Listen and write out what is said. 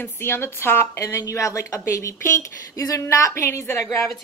See on the top, and then you have like a baby pink. These are not panties that I gravitate